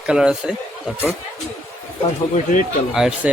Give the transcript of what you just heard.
Colour আছে। তারপর তারপর রেড কালার। আর।